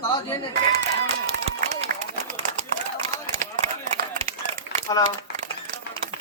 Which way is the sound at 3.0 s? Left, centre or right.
Right.